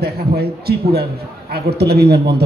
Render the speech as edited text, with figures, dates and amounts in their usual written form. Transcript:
দেখা হয় ত্রিপুরার আগরতলা বিমানবন্দর।